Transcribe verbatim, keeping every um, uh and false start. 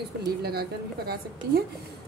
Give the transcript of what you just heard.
इसको लीड लगाकर भी पका सकती हैं।